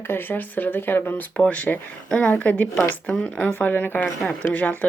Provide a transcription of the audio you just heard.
Arkadaşlar, sıradaki arabamız Porsche. Ön arka dip bastım. Ön farlarına karartma yaptım. Jantları